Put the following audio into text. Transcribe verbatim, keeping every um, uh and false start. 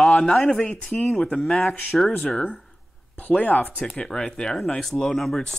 Uh, nine of eighteen with the Max Scherzer playoff ticket right there. Nice low-numbered.